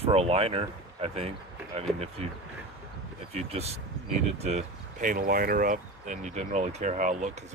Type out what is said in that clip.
For a liner, I think. I mean, if you just needed to paint a liner up and you didn't really care how it looked because